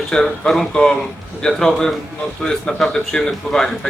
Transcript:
Jeszcze warunkom wiatrowym, no to jest naprawdę przyjemne pływanie. Tak.